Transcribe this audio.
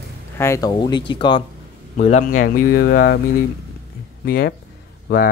Hai tụ Nichicon 15.000 mF và.